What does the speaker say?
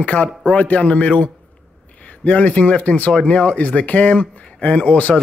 Cut right down the middle. The only thing left inside now is the cam and also